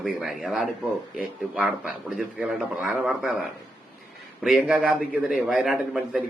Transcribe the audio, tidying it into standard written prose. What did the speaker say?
ഇറാനി. അതാണിപ്പോ വാർത്ത. പൊളിറ്റിക്സ് കേരളയുടെ പ്രധാന വാർത്ത അതാണ്. പ്രിയങ്ക ഗാന്ധിക്കെതിരെ വയനാട്ടിൽ.